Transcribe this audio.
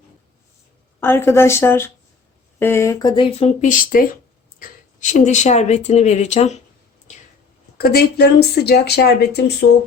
Arkadaşlar, kadayıfım pişti. Şimdi şerbetini vereceğim. Kadayıflarım sıcak, şerbetim soğuk.